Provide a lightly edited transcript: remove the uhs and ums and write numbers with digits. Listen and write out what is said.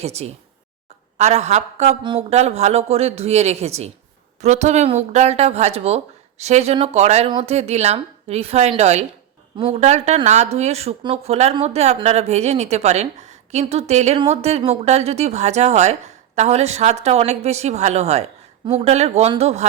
রেখেছি আর half cup মুগ ডাল ভালো করে ধুয়ে রেখেছি। প্রথমে মুগ ডালটা ভাজবো, সেই জন্য কড়াইয়ের মধ্যে দিলাম রিফাইন্ড অয়েল। মুগ ডালটা না ধুয়ে শুকনো খোলার মধ্যে আপনারা ভেজে নিতে পারেন, কিন্তু তেলের মধ্যে মুগ ডাল যদি ভাজা হয় তাহলে স্বাদটা অনেক বেশি ভালো হয়, মুগ ডালের গন্ধ।